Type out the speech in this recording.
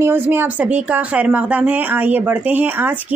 News में आप सभी का खैर मकदम है। आइए बढ़ते हैं आज की।